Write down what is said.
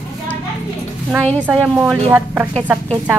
Nah, ini saya mau lihat perkecap-kecap.